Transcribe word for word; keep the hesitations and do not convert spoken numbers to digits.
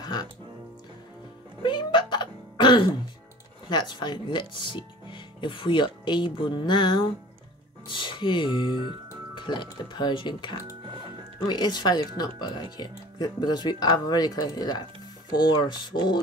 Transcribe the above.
Hat. I mean, but that that's fine. Let's see if we are able now to collect the Persian cat. I mean, it's fine if not, but like, yeah, because we I've already collected like four swords.